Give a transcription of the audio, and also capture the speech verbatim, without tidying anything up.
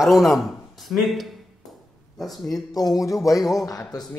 તારું નામ? સ્મિત. સ્મિત તો હું છું ભાઈ હો. હા તો સ્મિત.